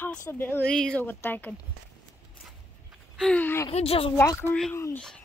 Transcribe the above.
Possibilities of what I could just walk around.